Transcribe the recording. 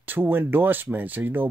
Two endorsements. You know,